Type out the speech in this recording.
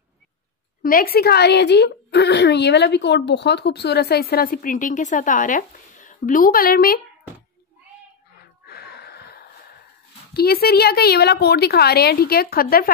Next दिखा रहे हैं जी ये वाला भी कोट बहुत खूबसूरत सा इस तरह से प्रिंटिंग के साथ आ रहा है, ब्लू कलर में। केसरिया का ये वाला कोट दिखा रहे हैं, ठीक है, खद्दर।